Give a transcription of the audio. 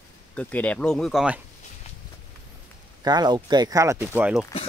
Cực kỳ đẹp luôn quý con ơi. Khá là ok, khá là tuyệt vời luôn.